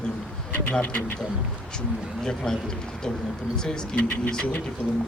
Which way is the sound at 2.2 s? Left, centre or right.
Centre.